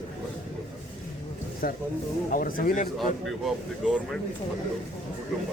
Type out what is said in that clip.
Sir, ಅವರ ಸವಿನ On behalf of the government ಮತ್ತು ಕುಟುಂಬ.